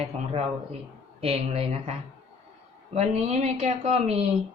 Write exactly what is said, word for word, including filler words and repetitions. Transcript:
ของเราเองเลยนะคะ วันนี้แม่แก้วก็มี